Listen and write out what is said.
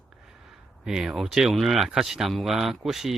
네, 어제 오늘 아카시 나무가 꽃이